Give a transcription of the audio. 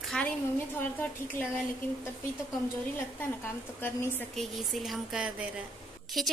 खा रही मम्मी, थोड़ा थोड़ा ठीक लगा, लेकिन तब भी तो कमजोरी लगता है ना, काम तो कर नहीं सकेगी, इसीलिए हम कर दे रहे हैं। खिचड़ी।